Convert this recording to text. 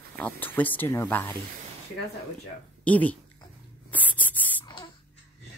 All twisting her body. She does that with Joe. Evie.